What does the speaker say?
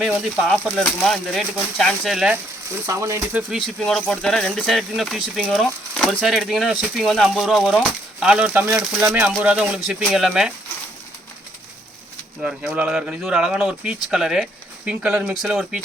வந்து இப்போ ஆஃபரில் இருக்குமா. இந்த ரேட்டுக்கு வந்து சான்ஸே இல்லை. ஒரு 795 ஃப்ரீ ஷிப்பிங்கோட போட்டு தரேன். ரெண்டு சேரீ எடுத்தீங்கன்னா ஃப்ரீ ஷிப்பிங் வரும். ஒரு சேரீ எடுத்தீங்கன்னா ஷிப்பிங் வந்து 50 ரூபா வரும். ஆல் ஓவர் தமிழ்நாடு ஃபுல்லாமே 50 ரூபா தான் உங்களுக்கு ஷிப்பிங் எல்லாமே. இது பாருங்க, எவ்வளோ அழகாக இருக்கு. இது ஒரு அழகான ஒரு peach colour, pink colour மிக்ஸில் ஒரு பீச்.